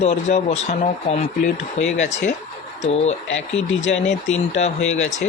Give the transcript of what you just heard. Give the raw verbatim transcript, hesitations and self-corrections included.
দরজা বসানো কমপ্লিট হয়ে গেছে। তো একই ডিজাইনে তিনটা হয়ে গেছে।